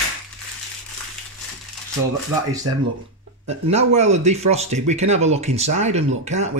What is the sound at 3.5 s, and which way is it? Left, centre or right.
Speech, centre.